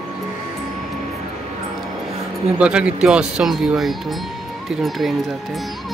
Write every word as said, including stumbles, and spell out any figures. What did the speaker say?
तुम्ही बघा किती ऑसम व्ह्यू आहे इथून. तिथून ट्रेन जाते.